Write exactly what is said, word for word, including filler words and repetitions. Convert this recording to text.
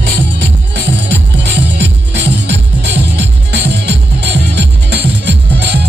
(no speech)